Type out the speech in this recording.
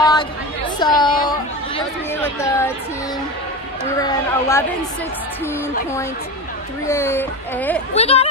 So here's me with the team. We ran 11:16.388. We got